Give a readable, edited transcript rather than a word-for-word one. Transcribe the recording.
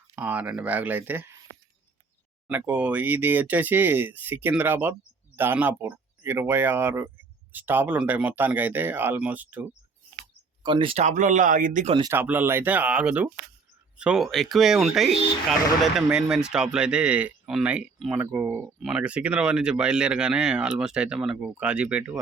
రెండు బ్యాగులు అయితే మనకు. ఇది వచ్చేసి సికింద్రాబాద్ దానాపూర్ 26 స్టాపులు ఉంటాయి మొత్తానికి అయితే. ఆల్మోస్ట్ కొన్ని స్టాపులలో ఆగిద్ది, కొన్ని స్టాపులలో అయితే ఆగదు. సో ఎక్కువే ఉంటాయి, కాకపోతే అయితే మెయిన్ మెయిన్ స్టాప్లు అయితే ఉన్నాయి. మనకు సికింద్రాబాద్ నుంచి బయలుదేరగానే ఆల్మోస్ట్ అయితే మనకు కాజీపేట.